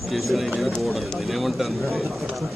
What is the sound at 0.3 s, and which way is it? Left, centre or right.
Speech, centre.